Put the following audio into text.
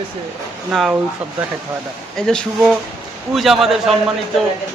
না, ওই সব দেখাইতে হয় না। এই যে শুভ, উজ আমাদের সম্মানিত।